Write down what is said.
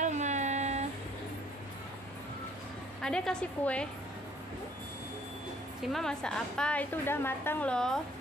Salma. Ada kasih kue. Cima masak apa? Itu udah matang loh.